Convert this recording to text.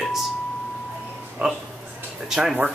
Is. Oh, the chime works.